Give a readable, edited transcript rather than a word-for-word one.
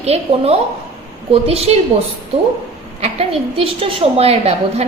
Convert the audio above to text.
কোনো গতিশীল বস্তু একটা নির্দিষ্ট সময়ের ব্যবধানে।